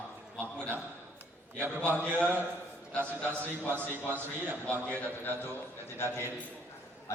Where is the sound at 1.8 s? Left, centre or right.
Left.